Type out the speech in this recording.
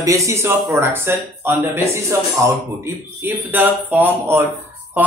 Basis of production, on the basis of output. If the firm or